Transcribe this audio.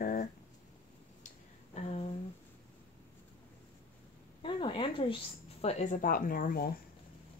I don't know, Andrew's foot is about normal.